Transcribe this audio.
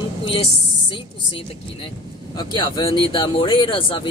Não conheço 100% aqui, né? Aqui, a Avenida Moreiras,